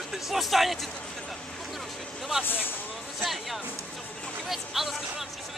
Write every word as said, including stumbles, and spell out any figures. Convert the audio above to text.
Повстання титана. Ну, коротше, не важно, як там воно означає, я в цьому не фахівець, але скажу вам, що сьогодні.